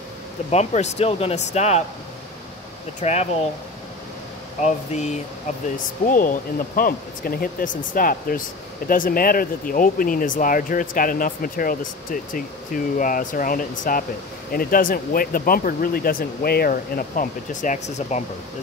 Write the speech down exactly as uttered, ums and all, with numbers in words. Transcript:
The bumper's still gonna stop the travel of the of the spool in the pump. It's gonna hit this and stop. There's It doesn't matter that the opening is larger. It's got enough material to, to, to, to uh, surround it and stop it. And it doesn't weigh, the bumper really doesn't wear in a pump. It just acts as a bumper.